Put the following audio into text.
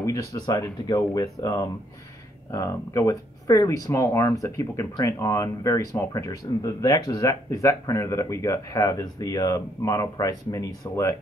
We just decided to go with fairly small arms that people can print on very small printers. And the exact printer that we have is the Monoprice Mini Select.